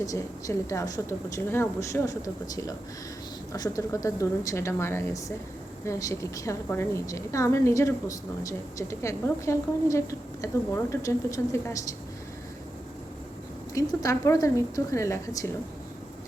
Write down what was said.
যে ছেলেটা অসতর্ক ছিল। হ্যাঁ, অবশ্যই অসতর্ক ছিল। অসতর্কতার দরুন ছেলেটা মারা গেছে। হ্যাঁ, সে কি খেয়াল করেনি যে, এটা আমার নিজেরও প্রশ্ন যে যেটাকে একবারও খেয়াল করেনি যে একটা এত বড় একটা ট্রেন পেছন থেকে আসছে। কিন্তু তারপরও তার মৃত্যু ওখানে লেখা ছিল।